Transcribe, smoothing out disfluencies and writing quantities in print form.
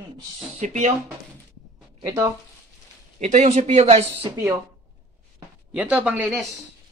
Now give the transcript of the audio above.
Sipio. Ito. Ito yung sipio guys, sipio. Yan to, panglinis.